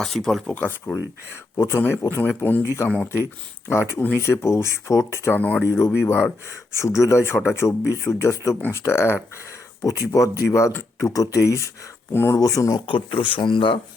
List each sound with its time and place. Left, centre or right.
0.3 s speech: centre
0.5 s speech: centre
1.5 s speech: left
1.8 s speech: left
2.6 s speech: left
4.2 s speech: left
5.3 s speech: left
5.6 s speech: left
6.8 s speech: left
9.8 s speech: left
12.1 s speech: left
12.4 s speech: left
12.8 s speech: left